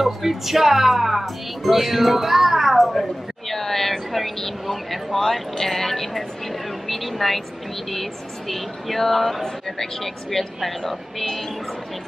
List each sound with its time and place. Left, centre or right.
0.0 s speech: centre
2.9 s a woman's voice: centre